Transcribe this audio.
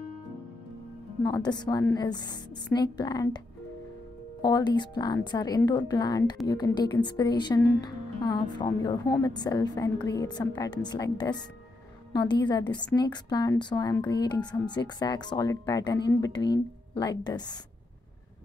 Now this one is snake plant. All these plants are indoor plant. You can take inspiration from your home itself and create some patterns like this. Now these are the snakes plant, so I am creating some zigzag solid pattern in between like this.